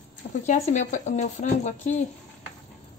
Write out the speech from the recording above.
É porque assim, o meu frango aqui.